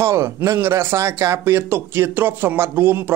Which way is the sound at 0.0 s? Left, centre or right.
Right.